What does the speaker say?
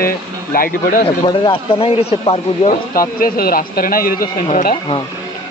Light ପଡ଼ିବ। ଏପଟେ ରାସ୍ତା ନାହିଁ ରେ, ସେ ପାର୍କକୁ ଯିବାକୁ। ରାସ୍ତା ଅଛି, ସେ ରାସ୍ତାରେ ନାହିଁ, ଯୋଉ ସେଣ୍ଟରଟା। ହଁ।